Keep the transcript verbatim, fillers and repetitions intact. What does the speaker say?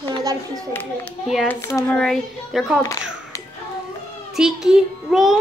I got a piece right here. He has some already. They're called Tiki Roll.